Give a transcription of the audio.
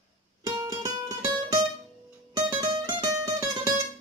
(no speech)